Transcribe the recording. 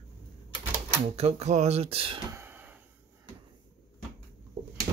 Little coat closet.